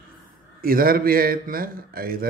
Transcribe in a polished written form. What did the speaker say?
इधर भी है इतना, इधर।